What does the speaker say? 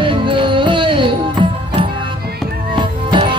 เอ้ย